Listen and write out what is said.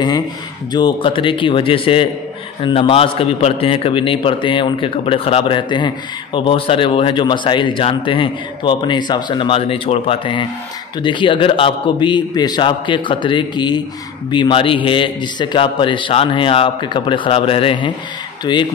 हैं जो क़तरे की वजह से नमाज़ कभी पढ़ते हैं कभी नहीं पढ़ते हैं, उनके कपड़े ख़राब रहते हैं। और बहुत सारे वो हैं जो मसाइल जानते हैं तो अपने हिसाब से नमाज़ नहीं छोड़ पाते हैं। तो देखिए, अगर आपको भी पेशाब के क़तरे की बीमारी है जिससे कि आप परेशान हैं, आपके कपड़े ख़राब रह रहे हैं, तो एक।